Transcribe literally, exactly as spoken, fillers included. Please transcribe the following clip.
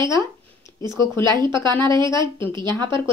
इसको खुला ही पकाना रहेगा क्योंकि यहाँ पर कोई।